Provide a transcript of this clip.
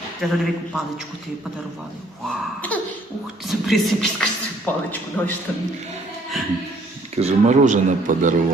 Я яку паличку тобі подарували. Вау! Ух ти, забери собі цю паличку, давай штани. Каже, мороженое подарував.